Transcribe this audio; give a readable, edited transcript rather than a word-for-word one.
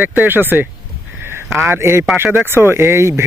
দেখতে এসেছে। আর এই পাশে দেখছো এই।